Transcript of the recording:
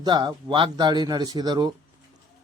ವಾಗ್ದಾಳಿ ನಡೆಸಿದರು.